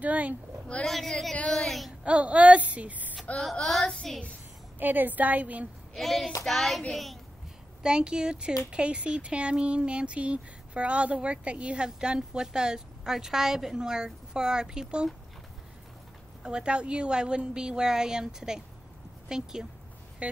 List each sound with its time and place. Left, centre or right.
0.0 s a woman's voice: right
0.8 s a woman's voice: centre
2.0 s speech: right
3.3 s a woman's voice: centre
3.8 s child singing: centre
4.7 s a woman's voice: right
5.9 s a woman's voice: centre
7.8 s speech: centre
16.4 s speech: centre